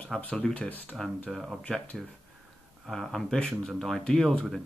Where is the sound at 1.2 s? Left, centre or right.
Centre.